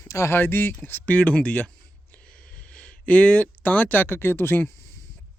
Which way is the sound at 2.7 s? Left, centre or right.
Left.